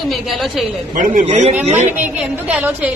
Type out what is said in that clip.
మీకు ఎలో చేయలేదు? మిమ్మల్ని మీకు ఎందుకు ఎలో చేయలేదు?